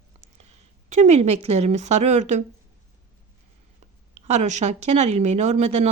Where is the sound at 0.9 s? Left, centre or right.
Centre.